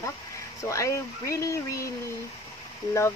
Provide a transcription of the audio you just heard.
So I really, really love